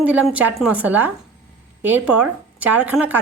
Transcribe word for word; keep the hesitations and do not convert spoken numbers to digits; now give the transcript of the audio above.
দিলাম চাট মশলা। এরপর চারখানা।